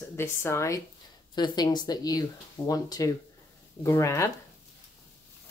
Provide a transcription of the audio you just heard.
This side for the things that you want to grab.